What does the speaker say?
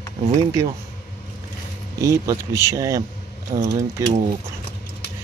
Вымпел и подключаем вымпелок.